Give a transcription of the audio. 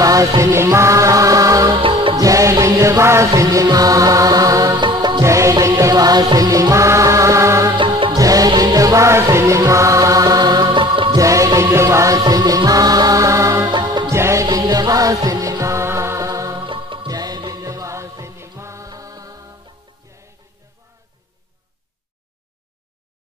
वासिनी माँ, जय विंध्यवासिनी माँ, जय विंध्यवासिनी माँ, जय विंध्यवासिनी माँ, जय विंध्यवासिनी माँ, जय विंध्यवासिनी माँ, जय विंध्यवासिनी माँ।